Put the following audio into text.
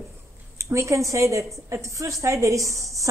We can say that at the first sight there is